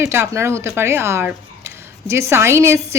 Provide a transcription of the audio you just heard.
এটা আপনারও হতে পারে। আর যে সাইন এসছে।